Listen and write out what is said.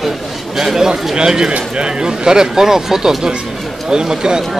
Gel geri, gel geri. Dur kare, pano, foto, dur. Benim makine.